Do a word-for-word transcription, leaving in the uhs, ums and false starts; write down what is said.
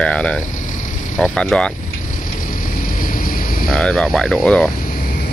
Này, có phán đoán. Đấy, vào bãi đỗ rồi.